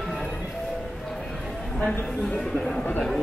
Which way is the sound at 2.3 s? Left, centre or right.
Centre.